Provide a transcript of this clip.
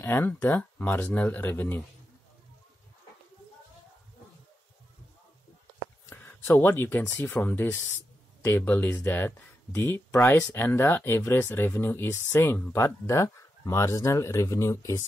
And the marginal revenue. So what you can see from this table is that the price and the average revenue is same, but the marginal revenue is